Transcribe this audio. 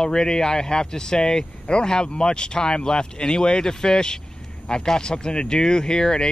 Already, I have to say, I don't have much time left anyway to fish. I've got something to do here at